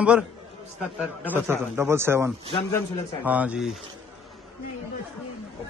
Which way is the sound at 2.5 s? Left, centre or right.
Centre.